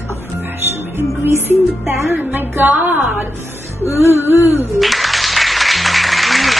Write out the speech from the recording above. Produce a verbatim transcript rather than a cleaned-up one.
A professional. I'm greasing the pan, my god. Ooh.